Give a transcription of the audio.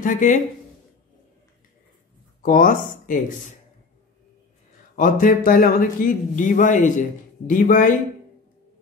থাকে? Cos x. অতএব তাহলে আমাদের কি ডি বাই, এই যে ডি বাই।